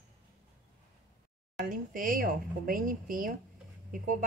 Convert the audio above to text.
Limpei, ó, ficou bem limpinho. Ficou.